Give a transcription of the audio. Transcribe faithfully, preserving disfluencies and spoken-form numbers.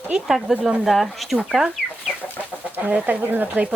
I tak wygląda ściółka. E, Tak wygląda tutaj.